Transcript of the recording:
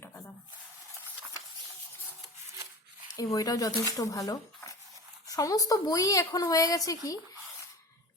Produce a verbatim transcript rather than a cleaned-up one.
টাকা দাম। এই বইটাও যথেষ্ট ভালো। সমস্ত বই এখন হয়ে গেছে কি।